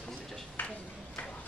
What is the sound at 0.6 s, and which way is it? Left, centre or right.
Speech, left.